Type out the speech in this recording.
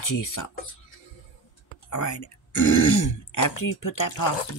Cheese sauce. Alright, after you put that pasta